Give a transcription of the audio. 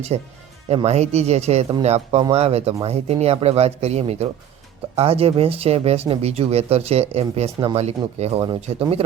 છે એ માહિતી જે છે એ તમને આપવામાં આવે. તો માહિતીની આપણે વાત કરીએ મિત્રો, તો આ જે ભેંસ છે એ ભેંસને બીજું વેતર છે એમ ભેંસના માલિકનું કહેવાનું છે. તો મિત્રો.